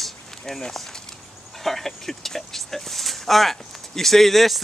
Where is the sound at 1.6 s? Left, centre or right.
Centre.